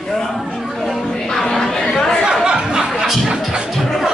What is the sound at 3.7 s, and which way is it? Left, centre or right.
Music, centre.